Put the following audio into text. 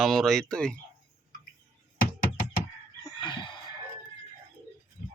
Samurai ito eh.